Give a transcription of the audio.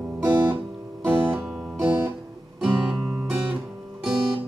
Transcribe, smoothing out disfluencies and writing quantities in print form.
(no speech)